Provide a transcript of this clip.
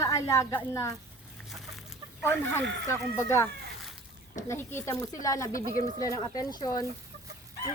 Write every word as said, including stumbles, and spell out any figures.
Alaga na on hand ka, kumbaga. Nakikita mo sila, nabibigyan mo sila ng attention.